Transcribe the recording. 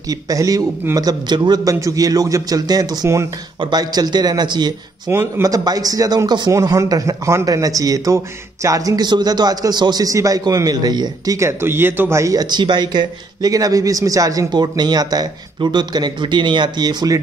की पहली मतलब ज़रूरत बन चुकी है। लोग जब चलते हैं तो फ़ोन और बाइक चलते रहना चाहिए, फ़ोन मतलब बाइक से ज़्यादा उनका फ़ोन ऑन रहना चाहिए। तो चार्जिंग की सुविधा तो आजकल 100 सीसी बाइकों में मिल रही है, ठीक है। तो ये तो भाई अच्छी बाइक है, लेकिन अभी भी इसमें चार्जिंग पोर्ट नहीं आता है, ब्लूटूथ कनेक्टिविटी नहीं आती है, फुली।